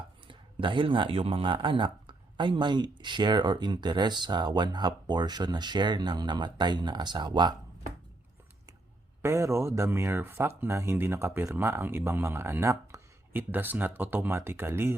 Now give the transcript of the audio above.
Dahil nga yung mga anak ay may share or interest sa one half portion na share ng namatay na asawa. Pero the mere fact na hindi nakapirma ang ibang mga anak, it does not automatically